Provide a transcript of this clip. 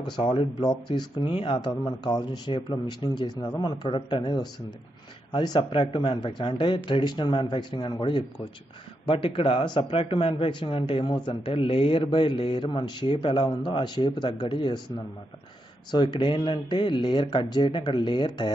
ఒక solid black తీసుకుని ఆ తర్వాత మనకు కావాల్సిన షేప్లో మిషనింగ్ చేసిన తర్వాత మన ప్రొడక్ట్ అనేది వస్తుంది. అది సబ్ట్రాక్టివ్ మ్యానుఫ్యాక్చరింగ్, అంటే ట్రెడిషనల్ మ్యానుఫ్యాక్చరింగ్ అని కూడా చెప్పుకోవచ్చు. బట్ ఇక్కడ సబ్ట్రాక్టివ్ మ్యానుఫ్యాక్చరింగ్ అంటే ఏమవుతుందంటే layer by layer మన షేప్ ఎలా ఉందో ఆ షేప్ తగ్గట్టు చేస్తుంది అనమాట. సో ఇక్కడ ఏంటంటే లేయర్ కట్ చేయడం, ఇక్కడ లేయర్ తయారు.